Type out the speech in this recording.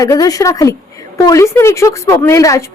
मार्गदर्शनाखाली पोलीस निरीक्षक स्वप्नील राजपूत.